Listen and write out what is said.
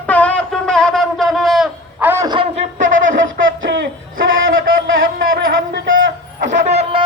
হওয়ার জন্য আহ্বান জানিয়ে আমার সংক্ষিপ্ত কথা শেষ করছি। সুবহানাকা আল্লাহুম্মা বিহামদিকা আশহাদু আল্লা।